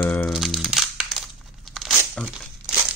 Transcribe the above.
Hop.